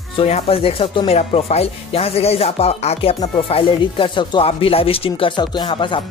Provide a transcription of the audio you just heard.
सो यहाँ पर देख सकते हो मेरा प्रोफाइल। यहाँ से गाइज आप आके अपना प्रोफाइल एडिट कर सकते हो, आप भी लाइव स्ट्रीम कर सकते हो। यहाँ पर।